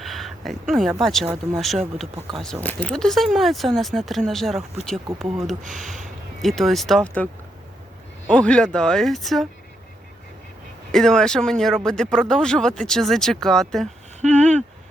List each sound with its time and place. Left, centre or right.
0.0 s a sound: centre
0.7 s speech: centre
2.6 s speech: centre
5.6 s speech: right
6.4 s speech: centre
8.3 s speech: centre
10.9 s speech: centre